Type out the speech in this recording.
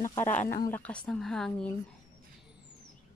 Nakaraan ang lakas ng hangin.